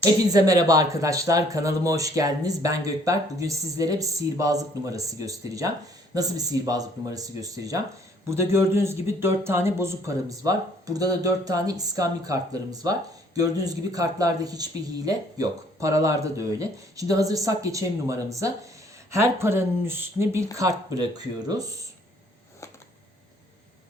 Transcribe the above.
Hepinize merhaba arkadaşlar, kanalıma hoş geldiniz. Ben Gökberk. Bugün sizlere bir sihirbazlık numarası göstereceğim. Nasıl bir sihirbazlık numarası göstereceğim? Burada gördüğünüz gibi 4 tane bozuk paramız var. Burada da 4 tane iskambil kartlarımız var. Gördüğünüz gibi kartlarda hiçbir hile yok. Paralarda da öyle. Şimdi hazırsak geçelim numaramıza. Her paranın üstüne bir kart bırakıyoruz.